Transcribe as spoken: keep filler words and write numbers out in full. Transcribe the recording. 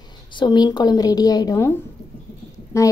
So மீன் குழம்பு ready ஆகிடும். நான்.